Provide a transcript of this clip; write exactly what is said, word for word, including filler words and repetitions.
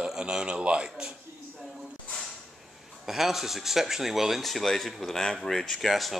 Anona Light. The house is exceptionally well insulated with an average gas and